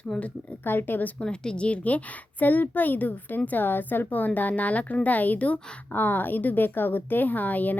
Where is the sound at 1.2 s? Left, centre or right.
Centre.